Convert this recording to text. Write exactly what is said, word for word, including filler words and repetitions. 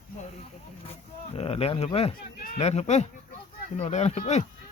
เออแล่นขึ้นไปแล่นขึ้นไปพี่โนแล่นขึ้นไป